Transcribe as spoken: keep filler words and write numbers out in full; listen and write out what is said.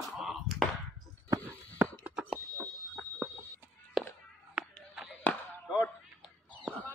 Shot.